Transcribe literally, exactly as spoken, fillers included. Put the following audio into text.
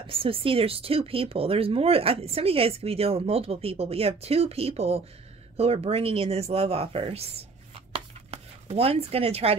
So see, there's two people. There's more. I, some of you guys could be dealing with multiple people, but you have two people who are bringing in these love offers. One's gonna try